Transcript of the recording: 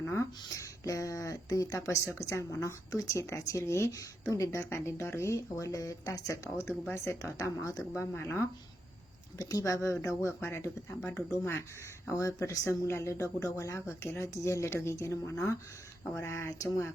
နော်လေတူတပစကကြမနော်သူချေတာချီရီသူဒီဒတာဒီဒရီအဝလေတစတော်သူဘာစတော်တမောသူဘာမလောပတိဘဘဒဝခွာရဒပတာဘဒိုဒိုမာအဝပရစမူလာလေဒဘူဒဝလာကကဲလောဂျလေတကီကျနမနော်အဝရာချုံ။